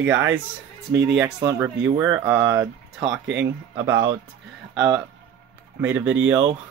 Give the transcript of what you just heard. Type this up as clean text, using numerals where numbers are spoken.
Hey guys, it's me, the Excellent Reviewer, talking about, made a video.